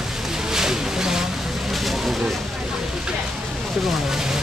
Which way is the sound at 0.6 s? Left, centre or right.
Centre.